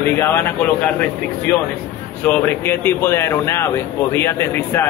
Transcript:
Obligaban a colocar restricciones sobre qué tipo de aeronave podía aterrizar.